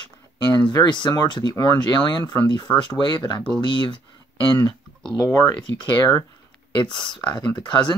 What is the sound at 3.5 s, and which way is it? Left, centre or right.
Speech, left.